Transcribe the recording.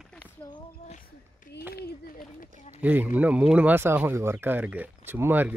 ஸ்லோவாக சுற்றி இதுலேருந்து. ஏய், இன்னும் 3 மாதம் ஆகும் இது ஒர்க்காக இருக்குது, சும்மா இருக்குது.